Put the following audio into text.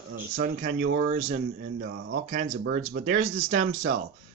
Sun conures and all kinds of birds. But there's the stem cell.